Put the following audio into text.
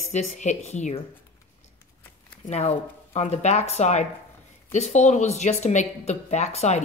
This hit here. Now, on the back side, this fold was just to make the backside